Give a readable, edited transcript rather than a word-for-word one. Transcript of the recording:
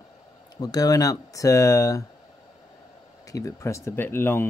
We're going up to, keep it pressed a bit long.